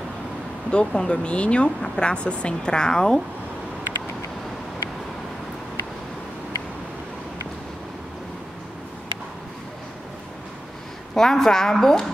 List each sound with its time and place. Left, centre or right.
0.7 s speech: left
11.1 s a woman's voice: centre